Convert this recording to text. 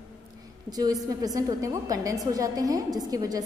जो इसमें प्रेजेंट होते हैं वो कंडेंस हो जाते हैं, जिसकी वजह